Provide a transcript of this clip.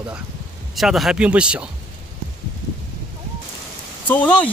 的，下的还并不小。走到。